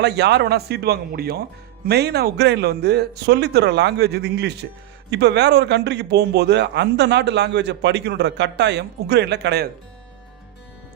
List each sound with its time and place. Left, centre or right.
0.0 s speech: right